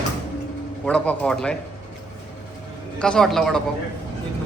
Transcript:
वडापाव खाऊ वाटलाय. कसा वाटला वडापाव?